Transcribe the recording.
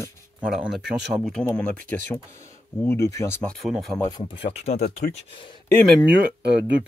Voilà, en appuyant sur un bouton dans mon application ou depuis un smartphone. Enfin bref, on peut faire tout un tas de trucs. Et même mieux, depuis